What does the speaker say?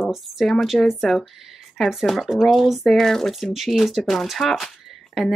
Little sandwiches. So I have some rolls there with some cheese to put on top. And